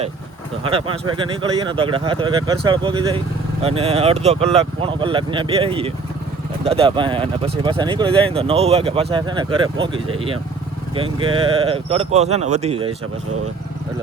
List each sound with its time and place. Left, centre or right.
0.6 s speech: centre